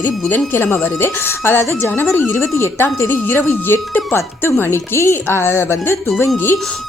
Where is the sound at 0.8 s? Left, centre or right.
Left.